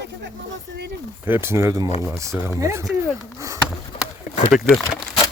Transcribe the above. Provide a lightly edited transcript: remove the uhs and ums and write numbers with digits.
Köpek maması verir misin? Hepsini verdim vallahi, size kalmadı. Hepsini verdim. Köpekler.